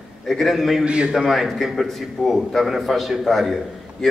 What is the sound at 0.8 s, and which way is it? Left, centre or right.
Speech, right.